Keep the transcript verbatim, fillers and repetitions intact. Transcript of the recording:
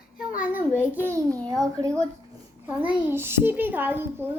형아는 외계인이에요. 그리고 저는 이 십이 더하기 구.